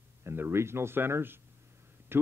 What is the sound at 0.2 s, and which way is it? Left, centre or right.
Speech, right.